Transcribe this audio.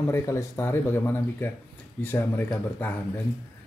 Mereka lestari, bagaimana bisa mereka bertahan dan.